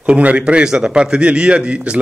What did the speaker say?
Con una ripresa da parte di Elia di